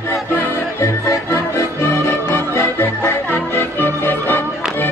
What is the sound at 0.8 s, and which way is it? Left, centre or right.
Music, left.